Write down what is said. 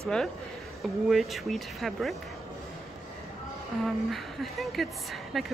Well, a wool tweed fabric. I think it's like a